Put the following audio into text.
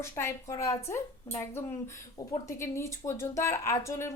Type করা আছে, মানে একদম উপর থেকে নিচ পর্যন্ত। আর আঁচলের।